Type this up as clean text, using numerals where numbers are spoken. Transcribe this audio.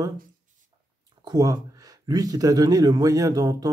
Quoi? Lui qui t'a donné le moyen d'entendre.